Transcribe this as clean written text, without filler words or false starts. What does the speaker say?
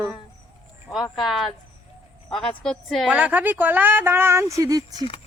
অকাজ অকাজ করছে। কলা খাবি? কলা দাঁড়া আনছি, দিচ্ছি।